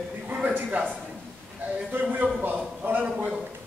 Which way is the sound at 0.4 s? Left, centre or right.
Right.